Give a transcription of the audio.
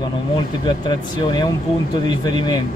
Sono molte più attrazioni, è un punto di riferimento.